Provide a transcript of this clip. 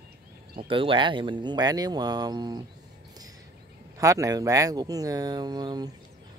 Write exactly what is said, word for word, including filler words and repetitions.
Một cử bẻ thì mình cũng bẻ, nếu mà hết này mình bẻ cũng.